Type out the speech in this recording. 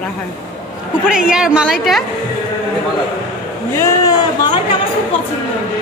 হয়। উপরে ইয়ার মালাইটা, মালাইটা আমার খুব পছন্দ।